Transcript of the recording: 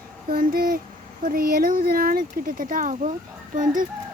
இது வந்து ஒரு 70 நாள் கிட்டத்தட்ட ஆகும். இப்போ வந்து.